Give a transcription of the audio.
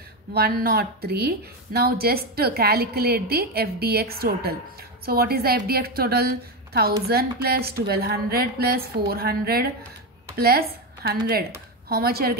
103. Now just calculate the FDX total. So what is the FDX total? 1000 plus 1200 plus 400 plus 100. How much you are